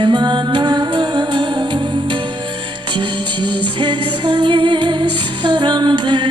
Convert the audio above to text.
많아 지친 세상의 사람들.